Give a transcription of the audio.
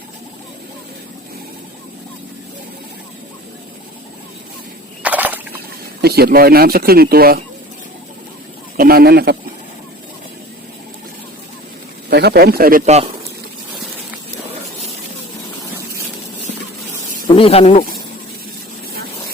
ให้เขียดลอยน้ำสักครึ่งตัว ประมาณนั้นนะครับ ใส่ครับผมใส่เบ็ดต่อ ตรงนี้คันหนึ่งลูก